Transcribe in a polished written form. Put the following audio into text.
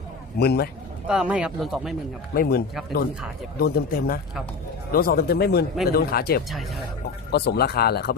มึนไหม ก็ไม่ครับโดนศอกไม่มึนครับ ไม่มึน ครับแต่ โดน ขาเจ็บ โดนเต็มๆนะ ครับผม โดนศอกเต็มๆไม่มึน ไม่มึน แต่โดนขาเจ็บ ใช่ใช่ครับ ก็สมราคาแหละเขา